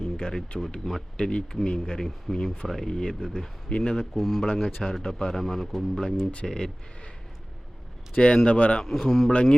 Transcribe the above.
മീൻകറി ചോറ്റ് മട്ടരിക്ക് മീൻകറി, മീൻ ഫ്രൈ ചെയ്തത്. പിന്നെ അത് കുമ്പളങ്ങ ചാറിട്ട പരമാണ്. കുമ്പളങ്ങയും എന്താ പറയുക, കുമ്പളങ്ങി.